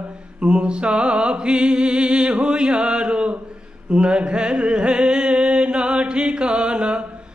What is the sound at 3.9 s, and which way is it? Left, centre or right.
Music, right.